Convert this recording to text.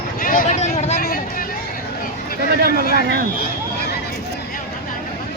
ಕಬಡ್ಡಿ ಒಂದು ಹೊಡೆದಾರ ನೋಡು. ಕಬಡ್ಡಿ ಒಂದು ಹೊಡೆದಾರ.